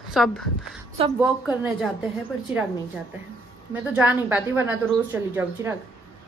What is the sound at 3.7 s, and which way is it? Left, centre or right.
A woman's voice, centre.